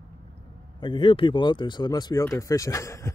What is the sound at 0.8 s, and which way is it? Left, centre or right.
Speech, left.